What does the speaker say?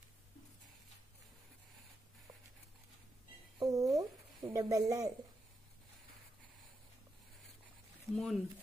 O double L. Moon.